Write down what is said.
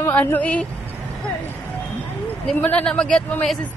Ano eh. Hindi mo na mag-get mamaya si.